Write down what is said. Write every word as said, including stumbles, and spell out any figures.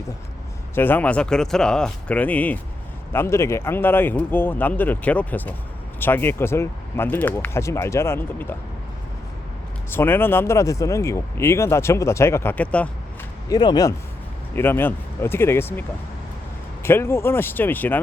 세상 만사 그렇더라. 그러니 남들에게 악랄하게 굴고 남들을 괴롭혀서 자기의 것을 만들려고 하지 말자라는 겁니다. 손해는 남들한테 떠넘기고 이익은 다 전부 다 자기가 갖겠다. 이러면 이러면 어떻게 되겠습니까? 결국 어느 시점이 지나면.